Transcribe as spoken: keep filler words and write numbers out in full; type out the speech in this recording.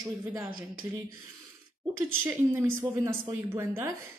Wydarzeń, czyli uczyć się innymi słowy na swoich błędach.